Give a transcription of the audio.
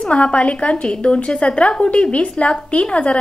महापालिकांची 217 कोटी 20 लाख 3 हजार.